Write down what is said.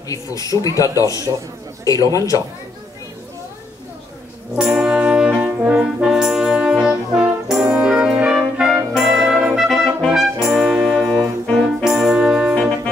Gli fu subito addosso e lo mangiò.